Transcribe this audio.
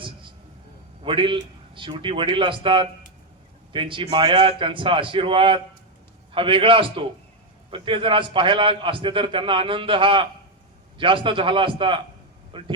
वडील शेवटी वडील असतात, त्यांची माया, त्यांचा आशीर्वाद हा वेगळा असतो. पण ते जर आज पाहायला असते तर त्यांना आनंद हा जास्त झाला असता. पण.